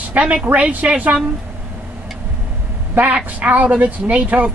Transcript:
Systemic racism backs out of its NATO.